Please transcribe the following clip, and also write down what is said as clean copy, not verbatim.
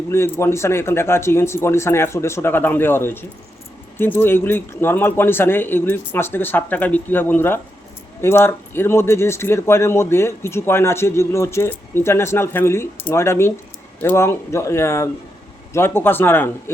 এগুলি এই কন্ডিশানে এখানে দেখা যাচ্ছে ইউএনসি কন্ডিশানে 100-150 টাকা দাম দেওয়া রয়েছে, কিন্তু এগুলি নর্মাল কন্ডিশানে এগুলি 5 থেকে 7 টাকায় বিক্রি হয় বন্ধুরা। এবার এর মধ্যে যে স্টিলের কয়েনের মধ্যে কিছু কয়েন আছে যেগুলো হচ্ছে international family, Noida mint এবং জয়প্রকাশ নারায়ণ।